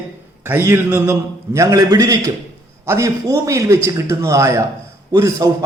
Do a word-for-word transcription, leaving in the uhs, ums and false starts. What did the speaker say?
കയ്യിൽ നിന്നും ഞങ്ങളെ വിടുവിക്കും. അത് ഈ ഭൂമിയിൽ വെച്ച് കിട്ടുന്നതായ ഒരു സൗഭാഗ്യം.